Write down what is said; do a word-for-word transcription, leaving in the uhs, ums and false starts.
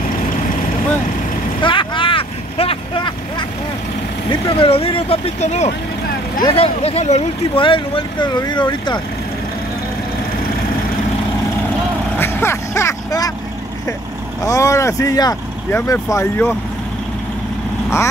Límpiame los vidrios, papito, no. Déjalo, déjalo al último, eh. Nomás límpiame los vidrios ahorita. Ahora sí, ya, ya me falló.